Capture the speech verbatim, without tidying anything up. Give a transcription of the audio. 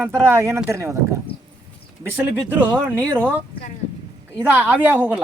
ನಂತರ ಏನಂತೀರಿ ನೀವು ಅದಕ್ಕೆ? ಬಿಸಿಲು ಬಿದ್ದರೂ ನೀರು ಇದು ಆವಿಯಾಗಿ ಹೋಗಲ್ಲ.